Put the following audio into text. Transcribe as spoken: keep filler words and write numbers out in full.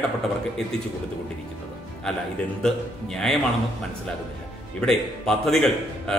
വേണ്ടപ്പെട്ടവർക്ക് എത്തിച്ചു കൊടുത്തുകൊണ്ടിരിക്കുന്നത്. അല്ല, ഇതെന്ത് ന്യായമാണെന്ന് മനസ്സിലാകുന്നില്ല. ഇവിടെ പദ്ധതികൾ